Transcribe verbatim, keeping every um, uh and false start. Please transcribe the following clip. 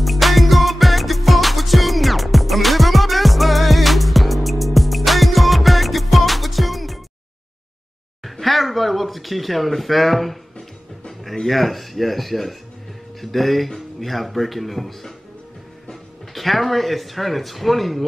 Ain't going back and forth with you now. I'm living my best life. Ain't going back and forth with you. Hey everybody, welcome to Key Cam and the Fam. And yes, yes, yes. Today we have breaking news. Cameron is turning twenty-one.